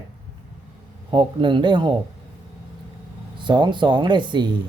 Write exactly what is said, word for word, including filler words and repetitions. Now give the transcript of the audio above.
หกหนึ่งได้หก สองสองได้สี่